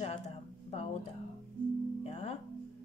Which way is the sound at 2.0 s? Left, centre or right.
Left.